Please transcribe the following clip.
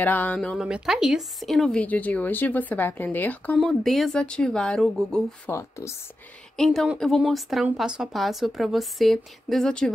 Meu nome é Thaís e no vídeo de hoje você vai aprender como desativar o Google Fotos. Então eu vou mostrar um passo a passo para você desativar.